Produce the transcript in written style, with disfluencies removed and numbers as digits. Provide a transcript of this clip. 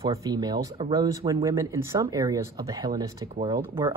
For females arose when women in some areas of the Hellenistic world were